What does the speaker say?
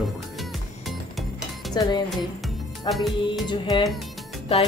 चलें जी, अभी जो है टाइम।